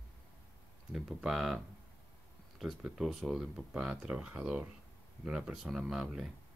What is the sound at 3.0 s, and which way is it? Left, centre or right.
Speech, centre.